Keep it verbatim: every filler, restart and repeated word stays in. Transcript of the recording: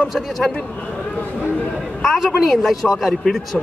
संसदीय छानबिन। आज पनि यिनलाई सहकारी पीडित।